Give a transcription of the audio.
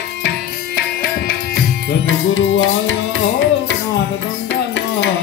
સદગુરુ આયા હો જ્ઞાન ગંગા.